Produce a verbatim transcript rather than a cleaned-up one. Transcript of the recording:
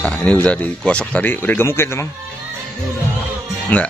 Nah, ini udah digosok tadi, udah digemukin, teman? Udah. Enggak.